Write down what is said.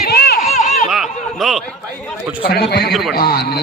No కొంచెం.